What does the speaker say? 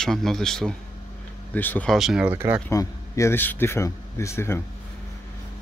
One, not these two. These two housing are the cracked one. Yeah, this is different. This is different.